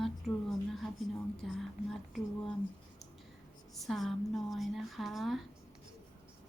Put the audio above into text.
มัดรวมนะคะพี่น้องจ๋ามัดรวม3 นอยนะคะ